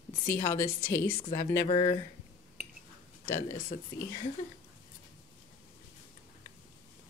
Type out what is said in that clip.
Let's see how this tastes, because I've never done this. Let's see.